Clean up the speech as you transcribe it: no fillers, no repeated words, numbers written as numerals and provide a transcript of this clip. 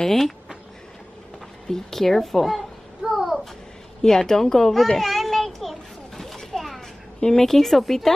Okay. Be careful. Yeah, don't go over there. I'm making sopita. You're making sopita?